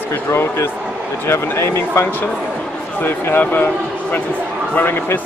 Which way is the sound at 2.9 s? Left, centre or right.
Left.